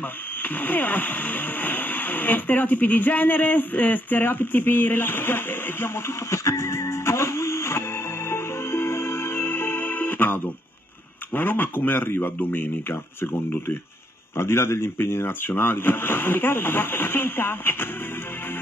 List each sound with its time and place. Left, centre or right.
0.4 s speech: left
6.3 s music: left
11.3 s speech: left
15.4 s speech: left